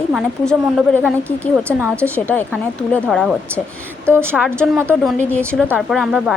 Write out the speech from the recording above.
মানে পুজো মণ্ডপের এখানে কি কি হচ্ছে না হচ্ছে সেটা এখানে তুলে ধরা হচ্ছে। তো 60 জন মতো ডন্ডি দিয়েছিল। তারপরে আমরা।